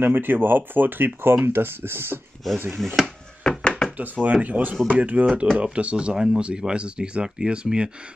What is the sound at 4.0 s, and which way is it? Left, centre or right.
Speech, right.